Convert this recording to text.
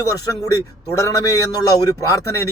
വർഷം കൂടി തുടരണമേ എന്നുള്ള ഒരു പ്രാർത്ഥന.